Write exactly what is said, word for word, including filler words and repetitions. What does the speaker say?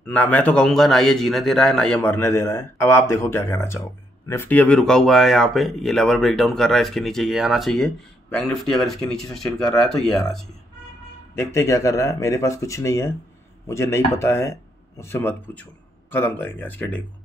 ना मैं तो कहूँगा ना ये जीने दे रहा है ना ये मरने दे रहा है। अब आप देखो क्या कहना चाहोगे। निफ्टी अभी रुका हुआ है यहाँ पे, ये लेवल ब्रेकडाउन कर रहा है, इसके नीचे ये आना चाहिए। बैंक निफ्टी अगर इसके नीचे सस्टेन कर रहा है तो ये आना चाहिए। देखते हैं क्या कर रहा है। मेरे पास कुछ नहीं है, मुझे नहीं पता है, मुझसे मत पूछो। ख़त्म करेंगे आज के डे को।